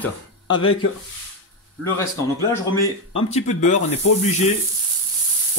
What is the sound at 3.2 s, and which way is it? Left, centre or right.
Speech, centre.